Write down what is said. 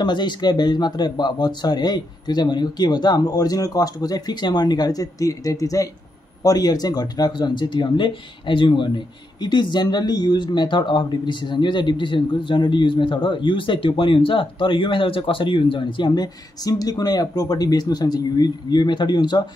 चाहिँ स्क्रैप भ्याल्यु मात्रै बच्छ अरे है। त्यो चाहिँ भनेको के भयो त? हाम्रो ओरिजिनल कस्टको चाहिँ फिक्स एमाउन्ट निकालेर चाहिँ त्यति चाहिँ पर इयर चाहिँ घटिरहेको छ भने चाहिँ त्यो हामीले एज्युम गर्ने। It is generally used method of depreciation। यो चाहिँ डिप्रिसिएसनको generally use method हो। युज चाहिँ त्यो पनि हुन्छ, तर यो मेथड चाहिँ कसरी युज हुन्छ भने चाहिँ हामीले सिम्पली कुनै प्रोपर्टी बेच्नु छ भने चाहिँ यो मेथड युज हुन्छ।